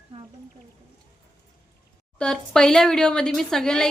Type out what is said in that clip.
तर पहिल्या व्हिडिओमध्ये मी सगळ्यांना.